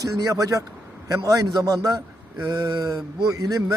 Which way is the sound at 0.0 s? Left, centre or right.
Right.